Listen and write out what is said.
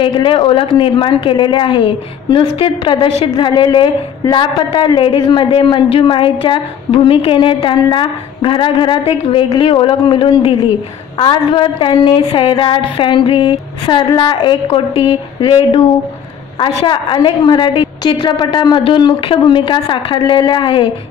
वेगळे ओळख निर्माण केलेले आहे. नुकतेच प्रदर्शित झालेले लापता लेडीजमध्ये मंजूमाईच्या भूमिकेने त्यांना घराघरात एक वेगळी ओळख मिळवून दिली. आजवर त्यांनी सैराट, फँड्री, सरला एक कोटी, रेडू अशा अनेक मराठी चित्रपटांमधून मुख्य भूमिका साकारलेल्या आहे.